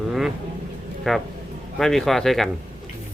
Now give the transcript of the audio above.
ม ครับ มาวิเคราะห์ใส่กัน